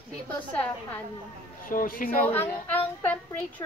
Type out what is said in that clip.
Dito sa honey. So, So, ang temperature.